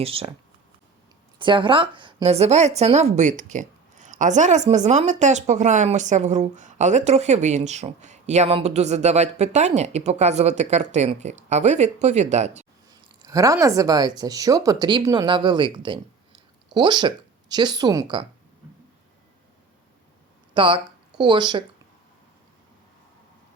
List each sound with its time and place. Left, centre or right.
0.0 s speech: right
1.4 s speech: centre
12.9 s speech: centre
20.5 s speech: right